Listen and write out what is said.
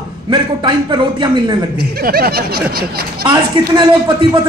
मेरे को टाइम पे रोटियां मिलने लग गई। आज कितने लोग पति पत्नी।